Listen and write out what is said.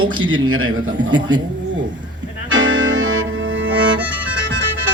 กขี้ดินก็ได้มาตัดต่อโอ้